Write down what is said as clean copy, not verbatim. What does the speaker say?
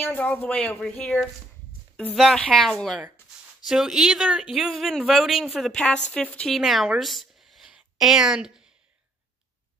And all the way over here, the Howler. So either you've been voting for the past 15 hours and